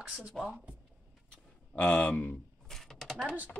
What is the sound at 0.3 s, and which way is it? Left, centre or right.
Speech, centre.